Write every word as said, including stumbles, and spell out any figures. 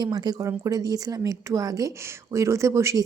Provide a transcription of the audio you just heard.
মাকে গরম করে দিয়েছিলাম একটু আগে, ওই রোদে বসিয়ে।